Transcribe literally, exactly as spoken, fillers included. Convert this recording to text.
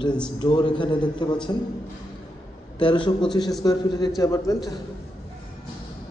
Entrance ডোর এখানে দেখতে পাচ্ছেন। তেরোশো পঁচিশ স্কোয়ার ফিটের একটি অ্যাপার্টমেন্ট।